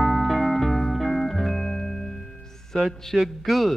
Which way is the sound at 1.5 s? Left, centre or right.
Centre.